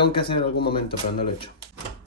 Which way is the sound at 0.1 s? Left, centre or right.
Centre.